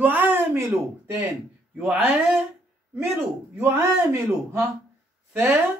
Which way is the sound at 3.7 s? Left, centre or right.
Right.